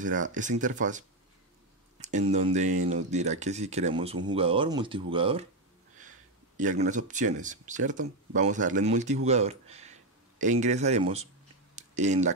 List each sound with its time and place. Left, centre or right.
0.3 s speech: right
6.5 s speech: right
11.7 s a sound: centre